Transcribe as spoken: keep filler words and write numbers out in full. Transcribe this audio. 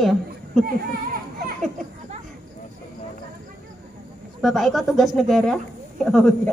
Ya. Bapak Eko tugas negara. Oh, iya.